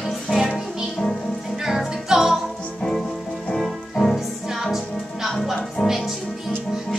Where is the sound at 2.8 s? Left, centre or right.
Centre.